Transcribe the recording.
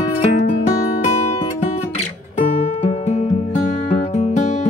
(no speech)